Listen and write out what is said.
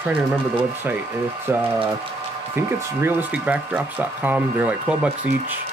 Trying to remember the website. It's I think it's realisticbackdrops.com. They're like 12 bucks each.